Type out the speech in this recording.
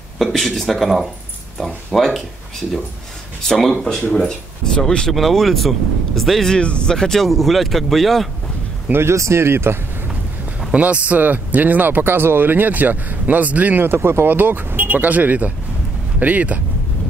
Подпишитесь на канал. Там лайки, все дела. Все, мы пошли гулять. Все, вышли мы на улицу. С Дейзи захотел гулять как бы я, но идет с ней Рита. У нас, я не знаю, показывал или нет я, у нас длинный такой поводок. Покажи, Рита. Рита.